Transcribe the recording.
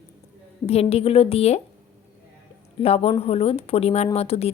ভেন্ডিগুলো দিয়ে লবণ হলুদ পরিমাণ মতো দিতে।